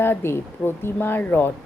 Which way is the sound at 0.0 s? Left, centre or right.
Left.